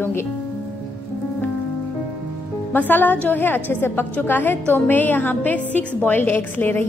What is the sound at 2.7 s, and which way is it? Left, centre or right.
A woman's voice, left.